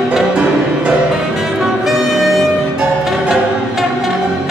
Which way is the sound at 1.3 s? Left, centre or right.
Centre.